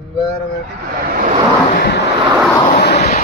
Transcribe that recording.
बरं बरं, ठीक आहे, चालेल.